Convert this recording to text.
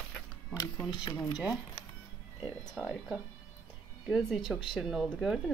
12-13 yıl önce. Evet, harika. Gözlüğü çok şirin oldu, gördünüz.